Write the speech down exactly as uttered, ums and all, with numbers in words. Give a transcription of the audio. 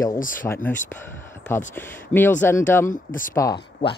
Like most pubs, meals and um, the spa. Well,